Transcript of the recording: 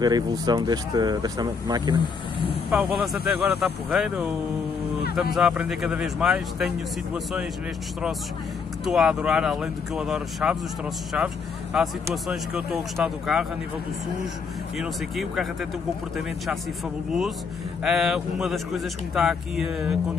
Ver a evolução desta máquina? Pá, o balanço até agora está porreiro, estamos a aprender cada vez mais. Tenho situações nestes troços que estou a adorar, além do que eu adoro os chaves, os troços de chaves. Há situações que eu estou a gostar do carro, a nível do sujo e não sei o quê. O carro até tem um comportamento de chassi fabuloso. Uma das coisas que me está aqui a